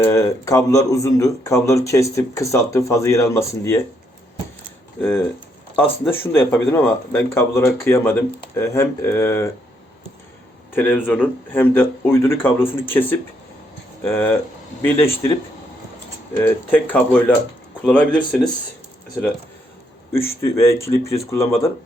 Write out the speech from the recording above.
Kablolar uzundu. Kabloları kestim, kısalttım fazla yer almasın diye. Aslında şunu da yapabilirim ama ben kablolara kıyamadım. Hem televizyonun hem de uydunun kablosunu kesip birleştirip tek kabloyla kullanabilirsiniz. Mesela üçlü veya ikili priz kullanmadan.